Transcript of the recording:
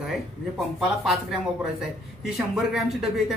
आहे, म्हणजे पंपाला 5 ग्रॅम वापरायचं आहे. ही 100 ग्रॅमची डबी आहे.